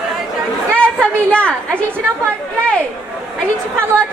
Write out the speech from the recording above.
E aí, família? A gente não pode. E aí? A gente falou aqui.